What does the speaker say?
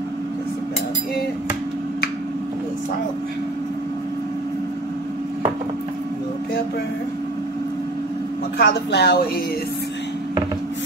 That's about it. A little salt, a little pepper. My cauliflower is